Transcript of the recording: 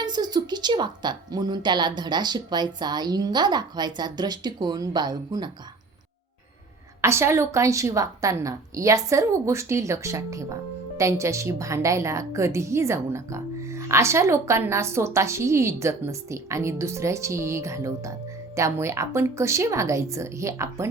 माणसं चुकीचे वागतात म्हणून त्याला धडा शिकवायचा, इंगा दाखवायचा दृष्टिकोन बाळगू नका. अशा लोकांशी वागताना या सर्व गोष्टी लक्षात ठेवा. त्यांच्याशी भांडायला कधीही जाऊ नका. अशा लोकांना स्वतःचीही इज्जत नसते आणि दुसऱ्याचीही घालवतात. त्यामुळे आपण कसे वागायचं हे आपण.